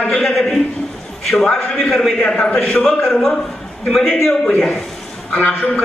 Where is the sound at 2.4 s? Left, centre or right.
Left.